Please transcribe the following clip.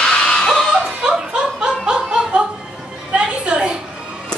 おおおおおお、何それ。